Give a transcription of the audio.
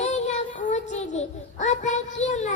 Кучері, отакі.